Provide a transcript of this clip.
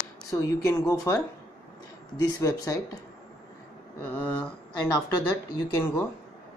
So you can go for this website, and after that you can go.